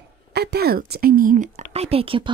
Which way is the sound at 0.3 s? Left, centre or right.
Right.